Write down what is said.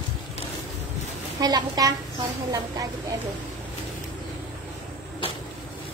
25k, không 25k giúp em rồi.